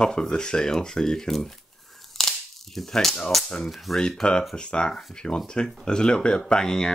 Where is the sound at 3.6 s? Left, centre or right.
Centre.